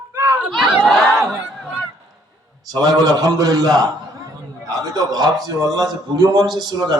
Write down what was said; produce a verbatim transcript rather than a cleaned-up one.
সবাই বলে আলহামদুলিল্লাহ। আমি তো ভাবছি আল্লাহ যে বুড়ো মানুষের স্লোগান।